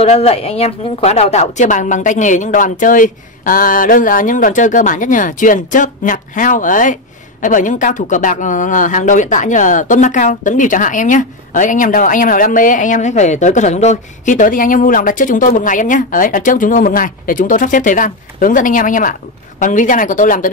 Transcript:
Đã dạy anh em những khóa đào tạo chia bài bằng tay nghề, những đoàn chơi đơn giản, những đoàn chơi cơ bản nhất như là truyền, chớp, nhặt, hao ấy. Đấy, bởi những cao thủ cờ bạc hàng đầu hiện tại như là Tuấn Macao, Tấn Bìu chẳng hạn em nhé. Đấy, anh em nào đam mê anh em sẽ phải tới cơ sở chúng tôi. Khi tới thì anh em vui lòng đặt trước chúng tôi một ngày em nhé. Đấy, đặt trước chúng tôi một ngày để chúng tôi sắp xếp thời gian hướng dẫn anh em ạ. Còn video này của tôi làm tới.